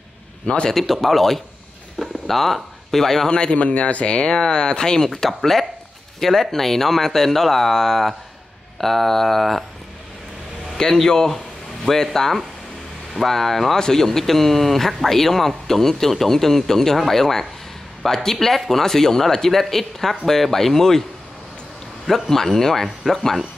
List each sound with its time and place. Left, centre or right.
0.7 s speech: centre
3.3 s speech: left; by 9.7 s centre
10.8 s speech: centre
22.0 s speech: centre